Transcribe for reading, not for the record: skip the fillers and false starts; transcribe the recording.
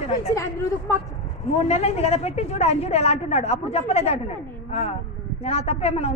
3 నెలలు అయింది కదా పెట్టి చూడు, ఆయన చూడు ఎలా అంటున్నాడు, అప్పుడు చెప్పలేదు అంటున్నాడు. నేను ఆ తప్పేమన్నా?